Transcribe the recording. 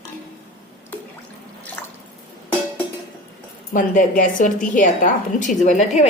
मंद गॅसवरती हे आता आपण शिजवायला ठेवायचं.